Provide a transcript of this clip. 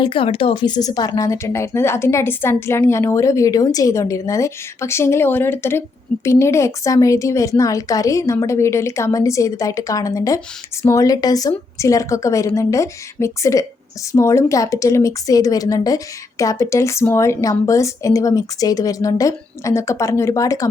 അവിടുത്തെ ഓഫീസേഴ്സ് പറഞ്ഞു തന്നിട്ടുണ്ടായിരുന്നത്. അതിന്റെ അടിസ്ഥാനത്തിലാണ് ഞാൻ ഓരോ വീഡിയോവും ചെയ്തുകൊണ്ടിരുന്നത്. പക്ഷേങ്കിൽ ഓരോരുത്തർ പിന്നീട് എക്സാം എഴുതി വരുന്ന ആൾക്കാർ നമ്മുടെ വീഡിയോയിൽ കമൻറ്റ് ചെയ്തതായിട്ട് കാണുന്നുണ്ട്. സ്മോൾ ലെറ്റേഴ്സും ചിലർക്കൊക്കെ വരുന്നുണ്ട്, മിക്സ്ഡ് സ്മോളും ക്യാപിറ്റലും മിക്സ് ചെയ്ത് വരുന്നുണ്ട്, capital small numbers എന്നിവ മിക്സ് ചെയ്ത് വരുന്നുണ്ട് എന്നൊക്കെ പറഞ്ഞ് ഒരുപാട്.